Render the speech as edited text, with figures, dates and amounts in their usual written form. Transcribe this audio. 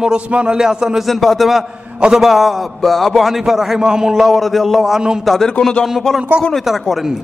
ওসমান, আলী, হাসান, হোসেন, ফাতেমা অথবা আবু হানিফা রাহিমাহুল্লাহ রাদিয়াল্লাহু আনহুম, তাদের কোনো জন্ম পালন কখনোই তারা করেননি।